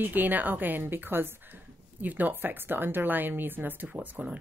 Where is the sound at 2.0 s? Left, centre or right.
Right.